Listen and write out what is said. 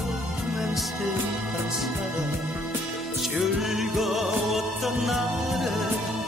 맹세한 사람, 즐거웠던 날에.